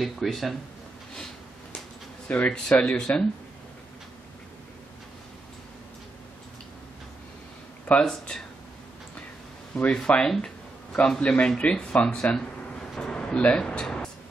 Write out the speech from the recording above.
Equation. So its solution. First we find complementary function. Let.